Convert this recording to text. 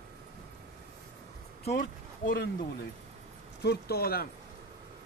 To'rt o'rindiqli. To'rtta odam.